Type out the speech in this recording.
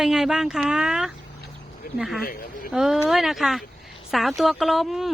เป็นไงบ้างคะ นะคะ เอ้ยนะคะ สาวตัวกลม